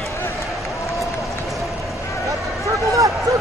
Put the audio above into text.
Circle left.